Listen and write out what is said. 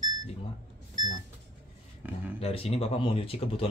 5, 6. Nah, dari sini Bapak mau nyuci kebutuhan.